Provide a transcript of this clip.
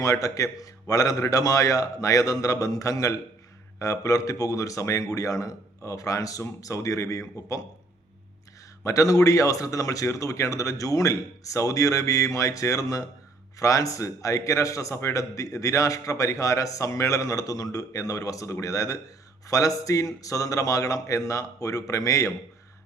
ായിട്ടൊക്കെ വളരെ ദൃഢമായ നയതന്ത്ര ബന്ധങ്ങൾ പുലർത്തിപ്പോകുന്ന ഒരു സമയം കൂടിയാണ് ഫ്രാൻസും സൗദി അറേബ്യയും ഒപ്പം. മറ്റൊന്നുകൂടി ഈ അവസരത്തിൽ നമ്മൾ ചേർത്ത് വെക്കേണ്ടതുണ്ട്. ജൂണിൽ സൗദി അറേബ്യയുമായി ചേർന്ന് ഫ്രാൻസ് ഐക്യരാഷ്ട്രസഭയുടെ ദ്വിരാഷ്ട്ര പരിഹാര സമ്മേളനം നടത്തുന്നുണ്ട് എന്ന ഒരു വസ്തുത കൂടി. അതായത് ഫലസ്തീൻ സ്വതന്ത്രമാകണം എന്ന ഒരു പ്രമേയം.